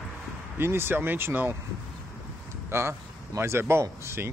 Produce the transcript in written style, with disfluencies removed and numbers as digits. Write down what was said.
Inicialmente não, tá? Mas é bom? Sim.